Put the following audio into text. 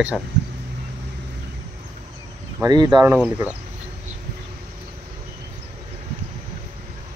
మరీ దారుణంగా ఉంది ఇక్కడ.